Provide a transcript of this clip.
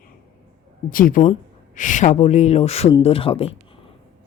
জীবন সাবলীল ও সুন্দর হবে।